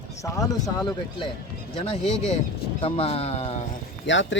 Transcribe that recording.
ಸಾಲು ಸಾಲುಗಟ್ಟಲೆ ಜನ ಹೇಗೆ ತಮ್ಮ ಯಾತ್ರೆ.